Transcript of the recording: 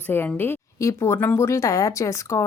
చేసేయండి. ఈ పూర్ణం బూరెలు తయారు చేసుకో.